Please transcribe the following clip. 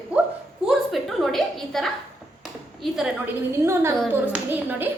ಕೂರಿಸ್ಬಿಟ್ಟು ನೋಡಿ, ಈ ಥರ ನೋಡಿ, ನೀವು ಇನ್ನೂ ನಾನು ತೋರಿಸ್ತೀನಿ. ಇಲ್ಲಿ ನೋಡಿ.